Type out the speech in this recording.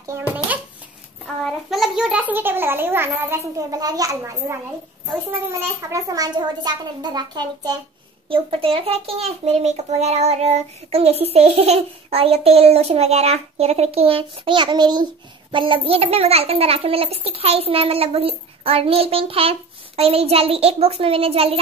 हैं मैंने ये। और मतलब यो ड्रेसिंग टेबल लगा लिया, पुराना ड्रेसिंग टेबल है या अलमारी पुराना वाली, तो इसमें भी मैंने अपना सामान जो है जचा के अंदर रखा है नीचे, ये ऊपर तो ये रख रखे हैं मेरे मेकअप वगैरह और कंघे शीशे और ये तेल लोशन वगैरह ये रख रखी हैं। और यहाँ पे मेरी मतलब ये डब्बे में गाल के अंदर रखे, मतलब लिपस्टिक है इसमें मतलब, और नेल पेंट है। और ये मेरी ज्वेलरी, एक बॉक्स में मैंने ज्वेलरी।